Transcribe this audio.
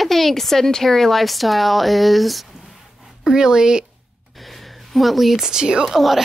I think sedentary lifestyle is really what leads to a lot of